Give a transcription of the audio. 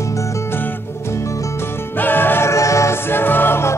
Mere se rogo.